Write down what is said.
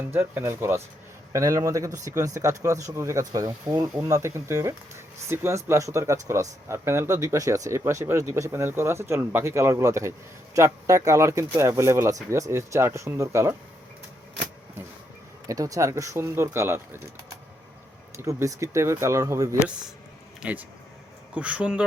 Panel করা আছে। প্যানেলের মধ্যে কিন্তু সিকোয়েন্সে কাজ করা আছে, সুতো দিয়ে কাজ করা আছে এবং ফুল ওড়নাতে কিন্তু এভাবে সিকোয়েন্স প্লাস সুতার কাজ করা আছে। আর প্যানেলটা দুই পাশে আছে, এই পাশে পাশে দুই পাশে প্যানেল করা আছে। চলুন বাকি কালারগুলো দেখাই। চারটা কালার কিন্তু অ্যাভেলেবেল আছে ভিউয়ার্স। এই হচ্ছে আরেকটা সুন্দর কালার, এটা হচ্ছে আরেকটা সুন্দর কালার, একটু বিস্কিট টাইপের কালার হবে ভিউয়ার্স। এই যে খুব সুন্দর।